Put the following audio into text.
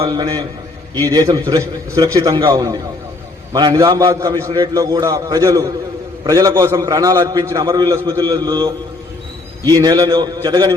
వల్లనే ఈ దేశం సురక్షితంగా ఉంది. మన నిజామాబాద్ కమిషనరేట్లో కూడా ప్రజల కోసం ప్రాణాలు అర్పించిన అమరవీరుల స్మృతులలో ఈ నెలలో చెరగని.